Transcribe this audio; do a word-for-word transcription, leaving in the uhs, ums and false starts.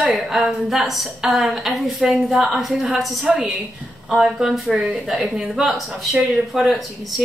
So um, that's um, everything that I think I have to tell you. I've gone through the opening of the box, I've showed you the product, you can see